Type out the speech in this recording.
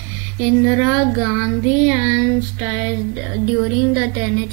Indira Gandhi and during the